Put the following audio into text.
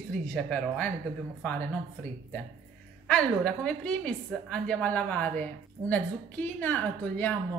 Frice però, le dobbiamo fare, non fritte. Allora, come primis andiamo a lavare una zucchina, togliamo